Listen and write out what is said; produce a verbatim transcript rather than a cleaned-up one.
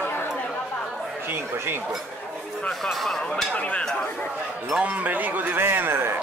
cinque, cinque. Qua, qua, qua, l'ombelico di Venere. L'ombelico di Venere.